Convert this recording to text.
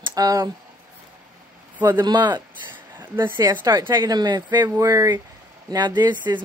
For the month. Let's see, I start taking them in February. Now this is